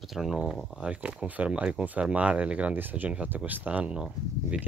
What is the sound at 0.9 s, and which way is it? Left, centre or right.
Speech, right.